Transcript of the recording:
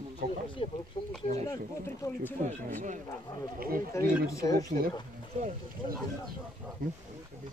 Циляш, потри толи, циляш.